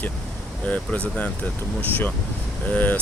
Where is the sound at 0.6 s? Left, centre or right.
Centre.